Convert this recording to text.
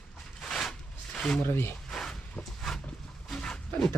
Ось такий муравій. Та не.